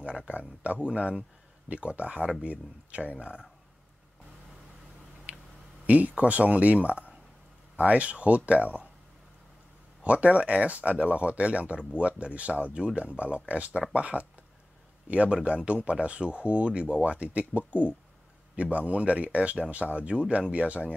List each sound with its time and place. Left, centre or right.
0.3 s speech: right
5.3 s a sound: right
5.9 s speech: right
10.0 s speech: right